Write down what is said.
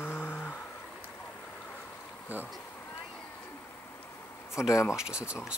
Ja. Von daher mach ich das jetzt auch.